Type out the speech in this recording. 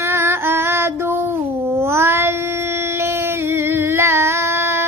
عدوا لله.